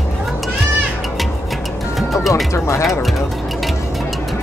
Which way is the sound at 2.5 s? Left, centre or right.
Left.